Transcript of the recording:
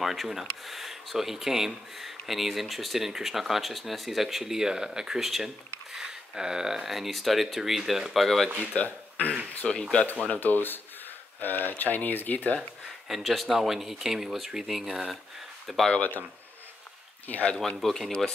Arjuna. So he came and he's interested in Krishna consciousness. He's actually a Christian, and he started to read the Bhagavad Gita. So he got one of those Chinese Gita, and just now when he came, he was reading the Bhagavatam. He had one book and he was